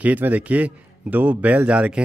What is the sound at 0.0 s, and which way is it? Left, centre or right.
A man's voice, right.